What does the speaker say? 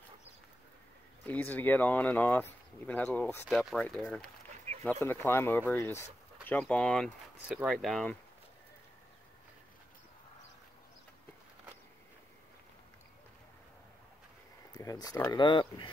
Easy to get on and off. Even has a little step right there. Nothing to climb over. You just jump on, sit right down. Go ahead and start it up.